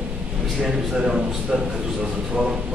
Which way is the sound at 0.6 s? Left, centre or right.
Centre.